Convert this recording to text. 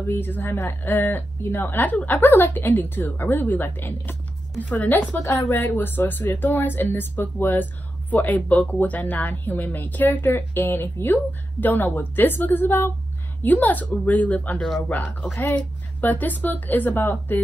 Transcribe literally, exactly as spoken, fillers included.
Just had me like, uh, you know, and I do, I really like the ending too. I really, really like the ending. For the next book I read was Sorcery of Thorns, and this book was for a book with a non-human main character. And if you don't know what this book is about, you must really live under a rock, okay? But this book is about this.